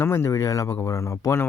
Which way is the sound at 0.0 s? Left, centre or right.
Left.